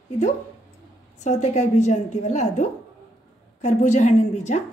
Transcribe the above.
ಇದು ಸೌತೆಕಾಯಿ ಬೀಜ ಅಂತೀವಲ್ಲ ಅದು, ಕರ್ಬೂಜ ಹಣ್ಣಿನ ಬೀಜ.